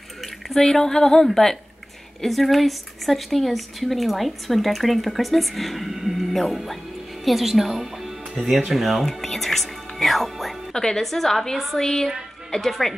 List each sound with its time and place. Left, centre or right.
0.5 s a woman's voice: centre
10.7 s a woman's voice: centre
11.1 s a woman's voice: centre